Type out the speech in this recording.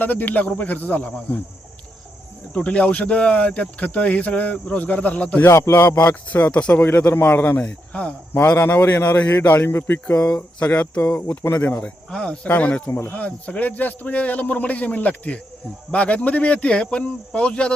आता 1.5 लाख रुपये खर्च झाला माझा. टोटली औषधं, त्यात खतं, हे सगळं रोजगार धरला तर. म्हणजे आपला भाग तसं बघितलं तर माळरान आहे. माळरानावर येणारं हे डाळिंब पीक सगळ्यात उत्पन्न देणार आहे. काय म्हणायचं तुम्हाला? हा, सगळ्यात जास्त म्हणजे याला मुरमाडी जमीन लागते. बागायतमध्ये बी येते, पण पाऊस ज्यादा.